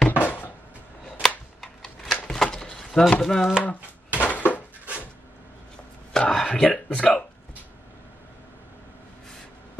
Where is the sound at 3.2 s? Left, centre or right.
Centre.